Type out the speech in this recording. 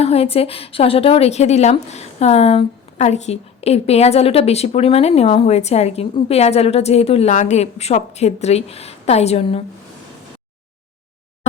হয়েছে, শশাটাও রেখে দিলাম আর কি। এই পেঁয়াজ আলুটা বেশি পরিমাণে নেওয়া হয়েছে আর কি, পেঁয়াজ আলুটা যেহেতু লাগে সব ক্ষেত্রেই, তাই জন্য।